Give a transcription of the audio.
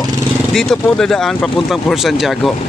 Dito po dadaan papuntang Fort Santiago.